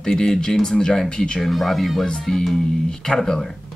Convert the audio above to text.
They did James and the Giant Peach, and Robbie was the caterpillar.